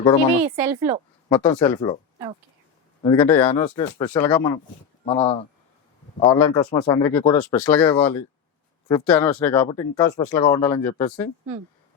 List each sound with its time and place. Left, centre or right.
0.4 s speech: centre
1.3 s speech: centre
1.6 s speech: centre
3.0 s speech: centre
7.3 s speech: centre
7.6 s speech: centre